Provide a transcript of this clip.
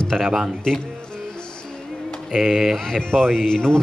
Portare avanti. E poi in